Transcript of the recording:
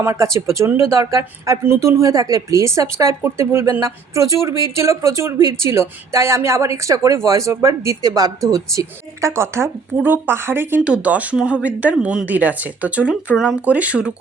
আমার কাছে প্রচণ্ড দরকার। আর নতুন হয়ে থাকলে প্লিজ সাবস্ক্রাইব করতে ভুলবেন না। প্রচুর ভিড় ছিল, প্রচুর ভিড় ছিল, তাই আমি আবার এক্সট্রা করে ভয়েস ওভার দিতে বাধ্য হচ্ছি। একটা কথা, পুরো পাহাড়ে কিন্তু 10 মহাবিদ্যার মন্দির আছে। তো চলুন প্রণাম করে শুরু।